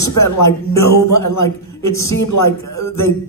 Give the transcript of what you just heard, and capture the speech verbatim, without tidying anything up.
Spent like no money, like it seemed like they.